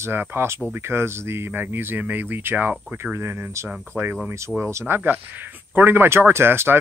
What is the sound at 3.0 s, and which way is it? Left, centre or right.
Speech, right.